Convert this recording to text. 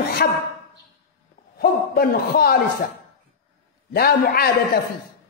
Yuhab hubban khalisan la mu'adata fih.